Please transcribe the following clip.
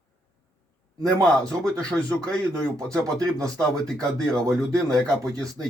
Нема. Зробити щось з Україною, це потрібно ставити Кадирова, людина, яка потіснить.